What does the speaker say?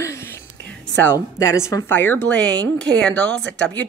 So that is from Firebling Candles at